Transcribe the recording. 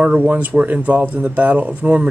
Ones were involved in the Battle of Normandy.